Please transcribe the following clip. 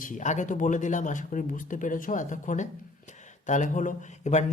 আগে তো বলে দিলাম, আশা করি বুঝতে পেরেছো এতক্ষণে। তাহলে হলো। এবার।